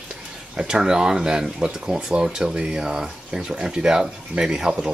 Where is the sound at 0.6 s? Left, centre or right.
Centre.